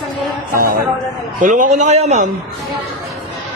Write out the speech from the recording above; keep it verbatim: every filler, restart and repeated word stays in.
Okay. Tulungan ko na kaya, ma'am.